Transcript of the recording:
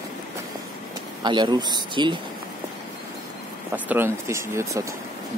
А-ля Рус стиль. Построен в 1900.